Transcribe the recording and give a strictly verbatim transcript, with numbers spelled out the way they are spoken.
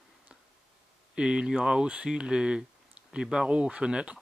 Et il y aura aussi les, les barreaux aux fenêtres.